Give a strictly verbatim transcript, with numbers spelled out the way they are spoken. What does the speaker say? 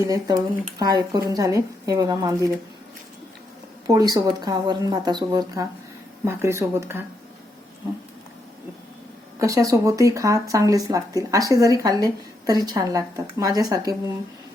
तळून फ्राय करून झाले. हे बघा मांदिले, पोळीसोबत खा, वरण भातासोबत खा, भाकरीसोबत खा, कशासोबतही खा, चांगलेच लागतील. असे जरी खाल्ले तरी छान लागतात. माझ्यासारखे.